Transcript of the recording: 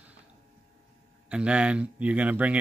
And then you're going to bring